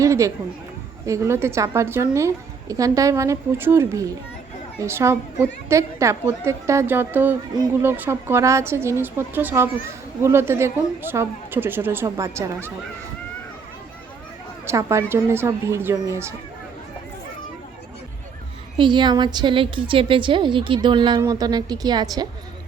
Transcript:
ভিড় দেখুন, এগুলোতে চাপার জন্যে এখানটায় মানে প্রচুর ভিড়। সব প্রত্যেকটা প্রত্যেকটা যতগুলো সব করা আছে জিনিসপত্র সবগুলোতে দেখুন সব ছোট ছোট সব বাচ্চারা সব চাপার জন্যে সব ভিড় জমিয়েছে। এই যে আমার ছেলে কি চেপেছে, এই যে কি দোলনার মতন একটি কি আছে।